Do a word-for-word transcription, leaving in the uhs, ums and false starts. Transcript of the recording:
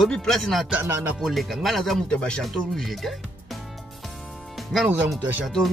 Oyebi place na, na, na koleka. Ngai naza moto ya bachateau rouge te, ngai naza moto ya Chateau.